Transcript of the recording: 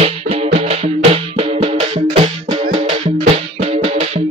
(no speech)